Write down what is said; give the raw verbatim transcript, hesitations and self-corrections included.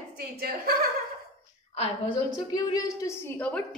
Teacher. I was also curious to see our